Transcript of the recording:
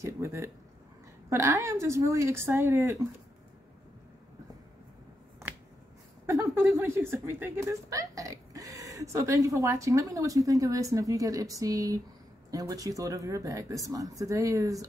Kit with it. But I am just really excited. I'm really going to use everything in this bag. So thank you for watching. Let me know what you think of this and if you get Ipsy and what you thought of your bag this month. Today is